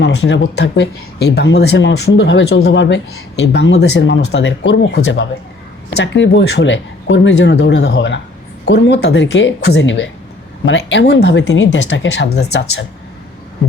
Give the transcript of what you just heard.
মানুষ নিরাপদ থাকবে, এই বাংলাদেশের মানুষ সুন্দরভাবে চলতে পারবে, এই বাংলাদেশের মানুষ তাদের কর্ম খুঁজে পাবে। চাকরির বয়স হলে কর্মের জন্য দৌড়াতে হবে না, কর্ম তাদেরকে খুঁজে নেবে। মানে এমনভাবে তিনি দেশটাকে সাজাতে চাচ্ছেন।